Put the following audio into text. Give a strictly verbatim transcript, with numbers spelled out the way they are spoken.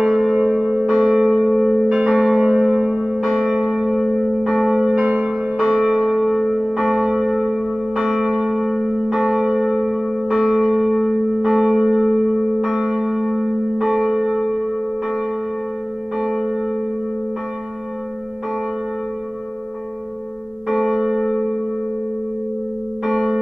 (no speech)